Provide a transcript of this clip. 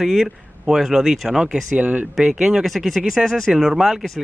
Pues lo dicho, ¿no? Que si el pequeño que es XXS, si el normal, que si el